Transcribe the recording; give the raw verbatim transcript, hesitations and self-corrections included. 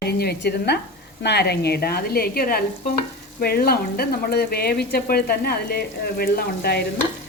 അരിഞ്ഞു വെച്ചിരുന്ന നാരങ്ങ ഇടാം. അതിലേക്ക് ഒരല്പം വെള്ളമുണ്ട്. നമ്മൾ വേവിച്ചപ്പോൾ തന്നെ അതിൽ വെള്ളം ഉണ്ടായിരുന്നു.